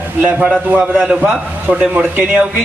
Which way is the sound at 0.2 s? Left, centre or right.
Right.